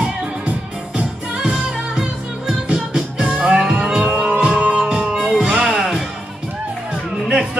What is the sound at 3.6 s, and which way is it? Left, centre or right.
Music, centre.